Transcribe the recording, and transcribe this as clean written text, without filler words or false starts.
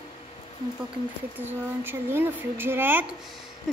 Um pouquinho de fita isolante ali no fio direto.